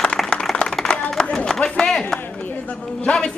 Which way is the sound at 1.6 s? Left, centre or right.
Centre.